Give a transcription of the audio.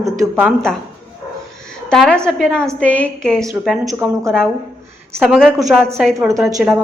મૃત્યુ પામતા ધારાસભ્યના હસ્તે કેશ રૂપિયાનું ચૂકવણું કરાયું. સમગ્ર ગુજરાત સહિત વડોદરા જિલ્લામાં.